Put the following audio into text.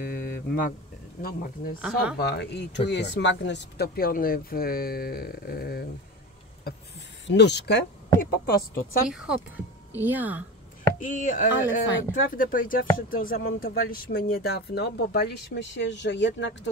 No, magnesowa. I tu jest magnes wtopiony w nóżkę i po prostu, co? I hop, ja. I prawdę powiedziawszy, to zamontowaliśmy niedawno, bo baliśmy się, że jednak to